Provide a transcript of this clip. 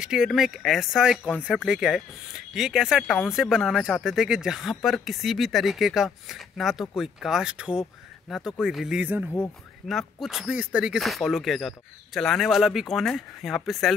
State में एक ऐसा एक कॉन्सेप्ट लेके आए, ये एक ऐसा टाउनशिप बनाना चाहते थे कि जहाँ पर किसी भी तरीके का ना तो कोई कास्ट हो, ना तो कोई रिलीजन हो, ना कुछ भी इस तरीके से फॉलो किया जाता हो। चलाने वाला भी कौन है यहाँ पे? सेल्फ।